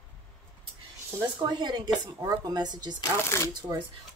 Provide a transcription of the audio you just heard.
So let's go ahead and get some oracle messages out for you, Taurus.